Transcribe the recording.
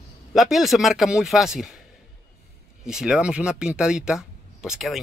La piel se marca muy fácil. Y si le damos una pintadita, pues queda